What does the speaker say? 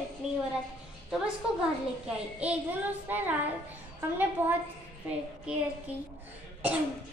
नहीं हो रहा था, तो मैं इसको घर लेके आई। एक दिन उसने रात हमने बहुत केयर की।